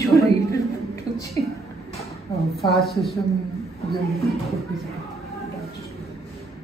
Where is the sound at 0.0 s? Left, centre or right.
Centre.